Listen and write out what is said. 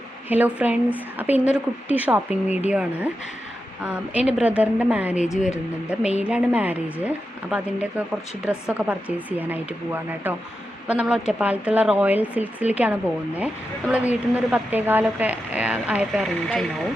Hello friends, അപ്പോൾ ഇന്നൊരു കുട്ടി ഷോപ്പിംഗ് വീഡിയോ ആണ്. എന്റെ ബ്രദറിന്റെ മാരേജ് വരുന്നുണ്ട്, മെയിലാണ് മാരേജ്. അപ്പോൾ അതിന്റെയൊക്കെ കുറച്ച് ഡ്രസ്സൊക്കെ പർച്ചേസ് ചെയ്യാനായിട്ട് പോവാണ് കേട്ടോ. അപ്പോൾ നമ്മൾ ഒറ്റപ്പാലത്തുള്ള റോയൽ സിൽക്സിലേക്കാണ് പോകുന്നത്. നമ്മൾ വീട്ടിൽ നിന്നൊരു 10:15 ആയപ്പോൾ ഇറങ്ങിയിട്ടുണ്ടാവും.